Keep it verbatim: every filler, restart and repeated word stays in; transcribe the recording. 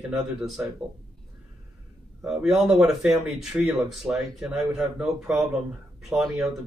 Another disciple. Uh, we all know what a family tree looks like, and I would have no problem plotting out the